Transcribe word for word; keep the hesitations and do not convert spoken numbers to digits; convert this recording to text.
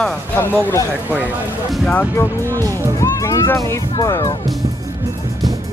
밥 먹으러 갈 거예요. 야경이 굉장히 이뻐요.